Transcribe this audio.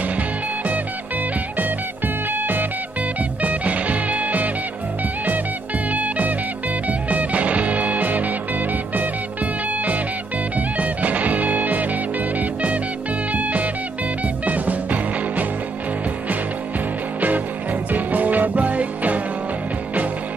Heading for a breakdown.